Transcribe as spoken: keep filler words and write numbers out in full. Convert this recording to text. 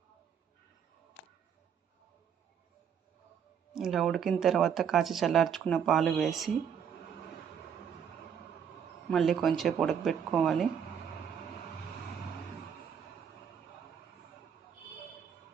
ఇలా ఉడికిన తర్వాత కాచి చల్లార్చుకున్న పాలు వేసి మళ్ళీ కొంచెంసేపు ఉడకబెట్టుకోవాలి.